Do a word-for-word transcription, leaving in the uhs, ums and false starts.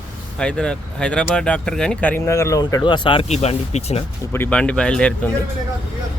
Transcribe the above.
హైదరా Hyderabad doctor కానీ కరీంనగర్లో ఉంటాడు. ఆ సార్కి ఈ బండి ఇప్పించిన. ఇప్పుడు ఈ బండి బయలుదేరుతుంది.